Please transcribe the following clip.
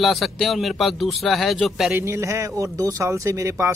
ला सकते हैं। और मेरे पास दूसरा है जो पेरिनियल है और 2 साल से मेरे पास।